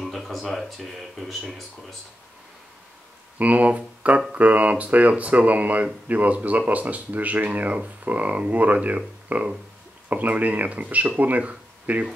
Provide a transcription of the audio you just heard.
Доказать превышение скорости. Ну а как обстоят в целом дела с безопасностью движения в городе, обновление там пешеходных переходов?